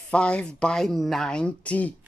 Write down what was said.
5 by 90.